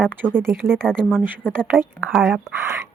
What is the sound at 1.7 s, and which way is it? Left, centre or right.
Speech, right.